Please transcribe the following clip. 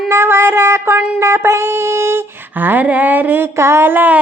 అన్నవర కొండపై అరరు కాల.